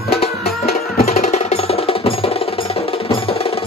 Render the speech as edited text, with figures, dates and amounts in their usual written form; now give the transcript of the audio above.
(no speech)